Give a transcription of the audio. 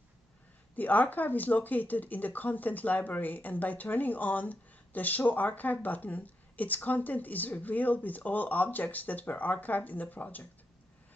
The archive is located in the content library, and by turning on the Show Archive button, its content is revealed with all objects that were archived in the project.